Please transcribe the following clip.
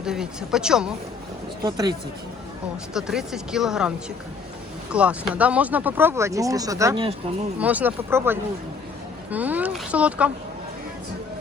Дивіться, по чому? 130. О, 130 кілограмчик. Класно, да? Можна попробувати, якщо що, да? Конечно, нужно. Можна попробувати. Солодка.